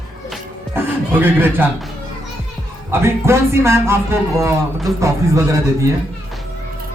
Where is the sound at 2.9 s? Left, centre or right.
Centre.